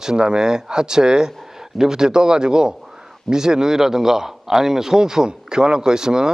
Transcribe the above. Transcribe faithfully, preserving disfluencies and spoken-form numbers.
친 다음에 하체에 리프트에 떠가지고 미세 누유라든가 아니면 소모품 교환할 거 있으면.